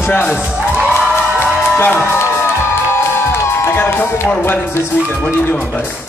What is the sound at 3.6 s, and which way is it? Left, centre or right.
Speech, left.